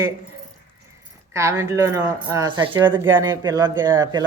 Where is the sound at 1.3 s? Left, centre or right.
Centre.